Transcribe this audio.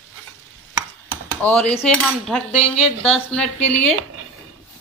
और इसे हम ढक देंगे 10 मिनट के लिए।